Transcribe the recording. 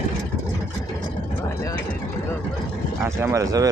આ છે અમારે ઝવેર.